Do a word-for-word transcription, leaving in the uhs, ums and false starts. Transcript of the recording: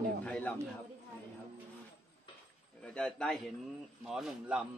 ไทยลำนะครับนี่ครับ เดี๋ยวก็จะได้เห็นหมอหนุ่มลำ